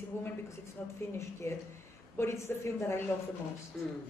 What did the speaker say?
Woman because it's not finished yet, but it's the film that I love the most.